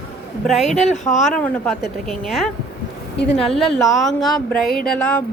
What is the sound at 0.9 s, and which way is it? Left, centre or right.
Speech, left.